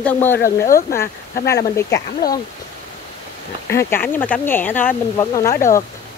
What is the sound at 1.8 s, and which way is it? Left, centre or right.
Speech, centre.